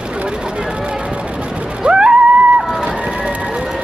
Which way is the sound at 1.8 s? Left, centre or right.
Centre.